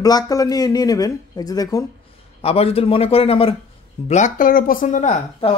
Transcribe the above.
Black colour নিয়ে নেবেন। এই যে দেখুন, আবার যদি মনে করেন আমার ব্ল্যাক কালারও পছন্দ না, তাহলে।